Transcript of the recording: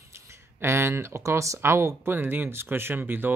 And of course, I will put a link in the description below.